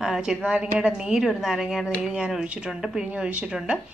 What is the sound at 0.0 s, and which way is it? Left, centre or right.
A woman's voice, centre.